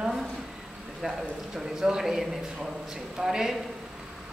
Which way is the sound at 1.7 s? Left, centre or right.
Centre.